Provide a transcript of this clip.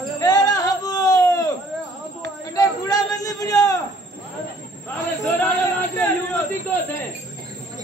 ए हाबू अटे कूड़ा में नहीं पड़ियो। अरे सोरा रे लागे यू मती को थे।